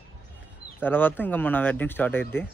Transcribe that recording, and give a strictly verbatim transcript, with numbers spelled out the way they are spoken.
తర్వాత ఇంకా మన వెడ్డింగ్ స్టార్ట్ అయ్యిద్ది.